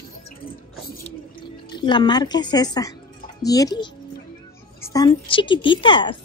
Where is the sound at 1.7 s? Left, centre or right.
Centre.